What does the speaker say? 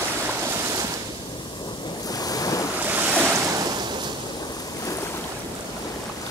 (no speech)